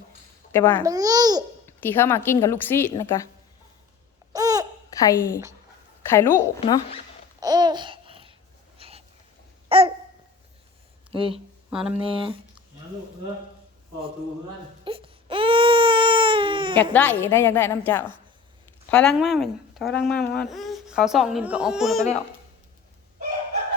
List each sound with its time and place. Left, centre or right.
0.5 s a woman's voice: centre
0.9 s babbling: centre
1.6 s a woman's voice: centre
4.3 s babbling: centre
4.9 s a woman's voice: centre
6.3 s speech: centre
7.3 s babbling: centre
8.8 s a sound: centre
11.1 s speech: centre
11.7 s speech: centre
12.0 s speech: centre
14.8 s baby cry: centre
16.9 s a woman's voice: centre